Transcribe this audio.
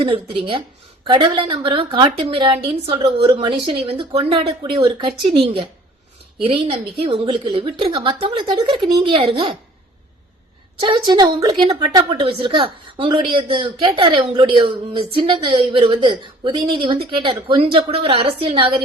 நிறுத்துறீங்க? கடவுளை நம்புறவன் காட்டு மிராண்டின்னு சொல்ற ஒரு மனுஷனை வந்து கொண்டாடக்கூடிய ஒரு கட்சி நீங்க. இறை நம்பிக்கை உங்களுக்கு இல்லை, விட்டுருங்க. மத்தவங்களை தடுக்கிறதுக்கு நீங்க யாருங்க? சர்ச்சுன்னா உங்களுக்கு என்ன பட்டா போட்டு வச்சிருக்கா? உங்களுடைய கேட்டாரே, உங்களுடைய சின்ன இவர் வந்து உதயநிதி வந்து கேட்டாரு, கொஞ்சம் கூட ஒரு அரசியல் நாகரிகம்.